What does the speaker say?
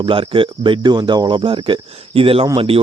அவைலபிளாக இருக்குது. பெட்டு வந்து அவைலபிளாக இருக்குது. இதெல்லாம் வண்டியோட.